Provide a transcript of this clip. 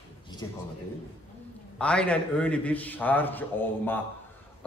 Yiyecek onu, değil mi? Aynen öyle bir şarj olma.